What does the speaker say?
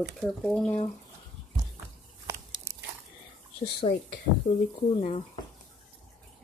Purple now. Just like really cool now.